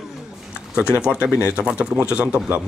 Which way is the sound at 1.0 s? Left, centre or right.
Right.